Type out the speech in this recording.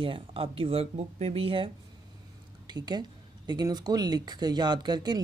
है, आपकी वर्कबुक पे भी है, ठीक है, लेकिन उसको लिख के याद करके।